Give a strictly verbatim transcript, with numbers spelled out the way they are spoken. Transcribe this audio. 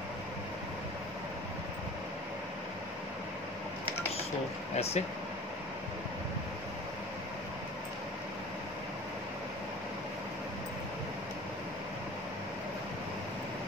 सो, ऐसे।